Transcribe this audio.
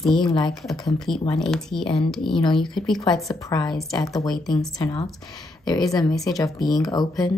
Seeing like a complete 180, and you know, you could be quite surprised at the way things turn out. There is a message of being open.